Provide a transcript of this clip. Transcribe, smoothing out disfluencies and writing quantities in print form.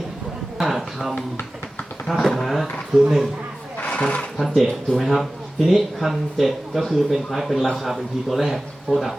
ถ้าทำ ผ้าขาวม้าพื้นหนึ่ง1,700ถูกไหมครับ ทีนี้1,700ก็คือเป็น price เป็นราคาเป็น P ตัวแรก Product.